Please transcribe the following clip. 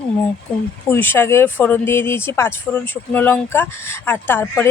পুঁই শাকে ফোড়ন দিয়ে দিয়েছি, 5 ফোড়ন শুকনো লঙ্কা, আর তারপরে।